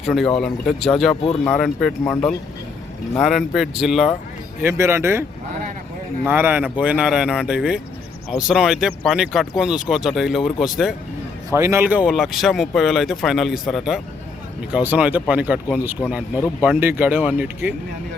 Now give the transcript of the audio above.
నుండి కావాలనుకుంటే జాజాపూర్, నారాయణపేట్ మండల్, నారాయణపేట్ జిల్లా. ఏం పేరు అంటే? నారాయణ, బోయనారాయణ అంటే ఇవి. అవసరం అయితే పని కట్టుకొని చూసుకోవచ్చు అట. వీళ్ళ ఊరికి వస్తే ఫైనల్గా 1,30,000 అయితే ఫైనల్గా ఇస్తారట. మీకు అవసరం అయితే పని కట్టుకొని చూసుకోండి అంటున్నారు. బండి గడెం అన్నిటికీ.